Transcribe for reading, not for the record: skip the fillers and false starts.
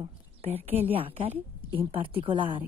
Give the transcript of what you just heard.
Perché gli acari, in particolare